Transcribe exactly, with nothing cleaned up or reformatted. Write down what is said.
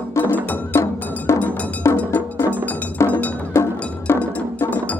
(no speech)